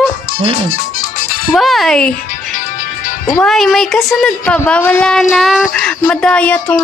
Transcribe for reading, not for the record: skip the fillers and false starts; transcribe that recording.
Mm. Why? Why? May kasunod pa ba? Wala na. Madaya tong